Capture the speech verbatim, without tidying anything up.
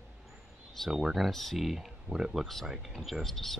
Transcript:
So we're gonna see what it looks like in just a second.